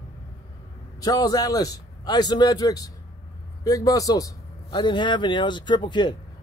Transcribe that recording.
Charles Atlas, isometrics, big muscles. I didn't have any. I was a crippled kid.